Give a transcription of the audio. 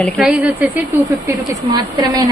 Price వచ్చేసి ₹250 మాత్రమే.